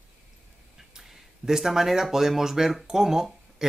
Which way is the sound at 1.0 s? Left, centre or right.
Centre.